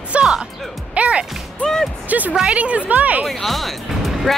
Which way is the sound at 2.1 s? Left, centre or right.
Right.